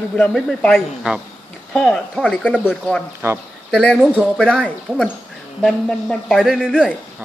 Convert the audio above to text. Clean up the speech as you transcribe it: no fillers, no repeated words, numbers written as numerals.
บุรีรัมย์ไม่ไป ครับ ท่อเหล็กก็ระเบิดก่อน ครับ แต่แรงโน้มถ่วงออกไปได้ เพราะมันไปได้เรื่อยๆ